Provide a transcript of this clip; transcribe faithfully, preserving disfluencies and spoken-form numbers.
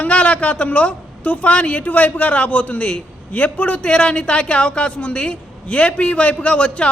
బంగాళాఖాతంలో తుఫాన్ ఎటువైపుగా రాబోతుంది, ఎప్పుడు తీరాన్ని తాకే అవకాశం ఉంది, ఏపీ వైపుగా వచ్చే.